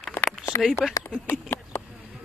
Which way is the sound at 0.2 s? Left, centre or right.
Left.